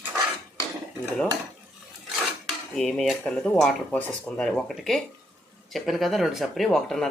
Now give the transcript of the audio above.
ఇందులో ఏమి వేయక్కర్లేదు, వాటర్ పోసేసుకుందాం. ఒకటికి చెప్పాను కదా 2 సప్రి, 1.5.